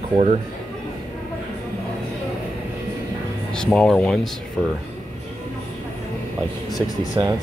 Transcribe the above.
Quarter. Smaller ones for like 60 cents.